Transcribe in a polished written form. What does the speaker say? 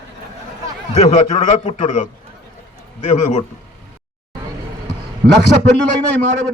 దేవుడు వచ్చినోడు కాదు, పుట్టుడు కాదు, దేవుని కొట్టు. 1,00,000 పెళ్లిలైనా ఈ మాడబిడ్డ.